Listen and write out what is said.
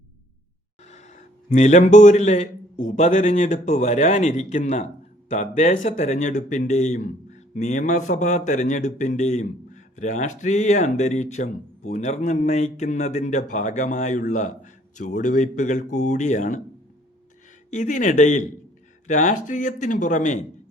നിലമ്പൂരിലെ ഉപതെരഞ്ഞെടുപ്പ് വരാനിരിക്കുന്ന തദ്ദേശ തെരഞ്ഞെടുപ്പിന്റെയും നിയമസഭാ തെരഞ്ഞെടുപ്പിന്റെയും രാഷ്ട്രീയ അന്തരീക്ഷം പുനർനിർണയിക്കുന്നതിന്റെ ഭാഗമായുള്ള ചുവടുവയ്പ്പുകൾ കൂടിയാണ്. ഇതിനിടയിൽ രാഷ്ട്രീയത്തിനു പുറമെ